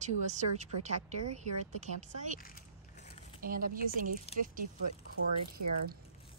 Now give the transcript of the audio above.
To a surge protector here at the campsite. And I'm using a 50-foot cord here.